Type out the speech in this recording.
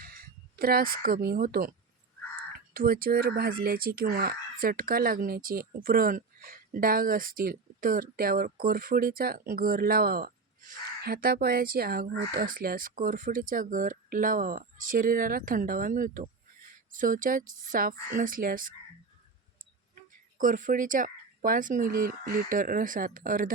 त्रास कमी होतो. त्वचेवर भाजल्याचे किंवा चटका लागण्याचे व्रण, डाग असतील तर त्यावर कोरफडीचा गर लावावा. हातापायाची आग होत असल्यास कोरफडीचा गर लावावा. शरीराला थंडावा मिळतो. शौचास साफ नसल्यास कोरफडीच्या 5 मिलीलीटर रसात अर्धा.